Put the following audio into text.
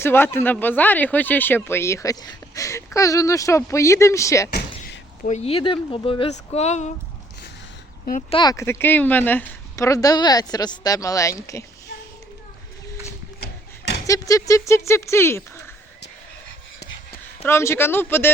Працювати на базарі, хоче ще поїхати. Кажу, ну що, поїдемо ще? Поїдемо обов'язково. Ну так, такий в мене продавець росте маленький. Ціп-ціп-ціп-ціп-ціп-ціп. Ромчика, ну подивись.